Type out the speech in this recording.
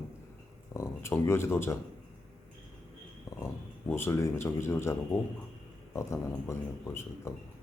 종교 지도자, 무슬림의 종교 지도자라고 나타나는 번역을 볼 수 있다고.